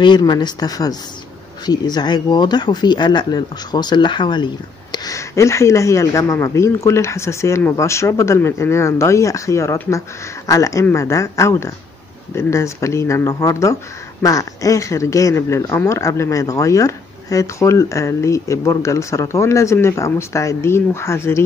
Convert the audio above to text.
غير ما نستفز، في إزعاج واضح وفي قلق للأشخاص اللي حوالينا. الحيلة هي الجمع ما بين كل الحساسية المباشرة بدل من إننا نضيق خياراتنا على إما ده أو ده. بالنسبة لينا النهاردة مع آخر جانب للقمر قبل ما يتغير هيدخل لبرج السرطان، لازم نبقى مستعدين وحذرين.